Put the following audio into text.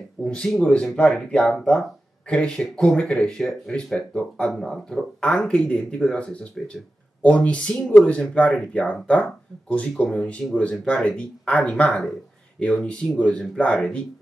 Un singolo esemplare di pianta cresce come cresce rispetto ad un altro, anche identico della stessa specie. Ogni singolo esemplare di pianta, così come ogni singolo esemplare di animale e ogni singolo esemplare di